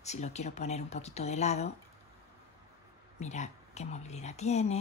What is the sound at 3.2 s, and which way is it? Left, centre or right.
Speech, centre.